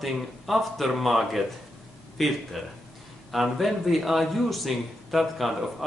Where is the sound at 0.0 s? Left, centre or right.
Centre.